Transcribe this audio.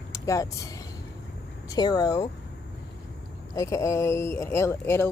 Got taro, aka an